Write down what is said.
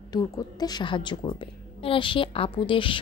দূর করতে সাহায্য করবে। রাশি আপুদের।